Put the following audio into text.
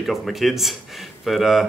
Off my kids, but